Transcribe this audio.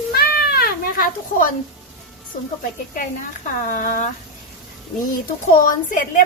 มากนะคะ ทุกคน ซูมเข้าไปใกล้ๆนะคะ นี่ทุกคนเสร็จเรียบ